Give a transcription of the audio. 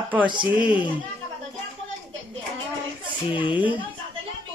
Pues sí. Sí.